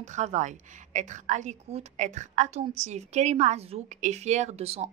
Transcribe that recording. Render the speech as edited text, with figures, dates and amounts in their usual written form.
Travail, être à l'écoute, être attentive. Karima Azouk est fière de son